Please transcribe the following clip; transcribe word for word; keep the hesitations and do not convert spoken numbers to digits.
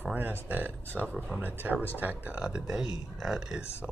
Friends that suffered from the terrorist attack the other day. That is so.